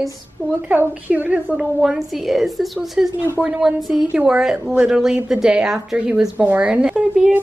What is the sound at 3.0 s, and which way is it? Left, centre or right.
Speech, centre.